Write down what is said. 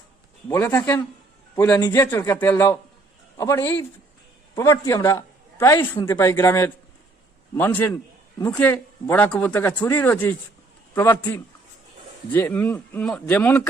বলে থাকেন, পয়লা নিজের চরকা তেল দাও। আবার এই প্রবাদটি আমরা প্রায় শুনতে পাই গ্রামের মানুষের মুখে। বরাক উপত্যকা ছড়িয়ে রয়েছে এই প্রবাদটি। যে যেমন।